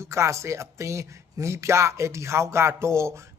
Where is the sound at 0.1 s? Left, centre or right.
Right.